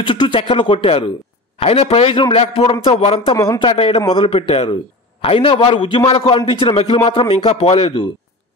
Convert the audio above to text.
చుట్టూ చక్కర్లు కొట్టారు. అయినా ప్రయోజనం లేకపోవడంతో వారంతా మొహం చాటేయడం మొదలుపెట్టారు. అయినా వారు ఉద్యమాలకు అంటించిన మకిలి మాత్రం ఇంకా పోలేదు.